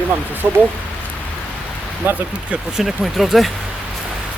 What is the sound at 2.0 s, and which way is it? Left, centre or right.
Speech, right.